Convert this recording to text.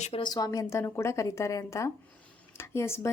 ಸ್ವಾಮಿ ಅಂತಲೂ ಕೂಡ ಕರೀತಾರೆ ಅಂತ. ಎಸ್.